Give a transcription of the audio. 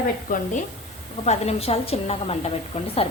పెట్టుకోండి. ఒక 10 నిమిషాలు చిన్నగా మంట పెట్టుకోండి, సరిపోతుంది.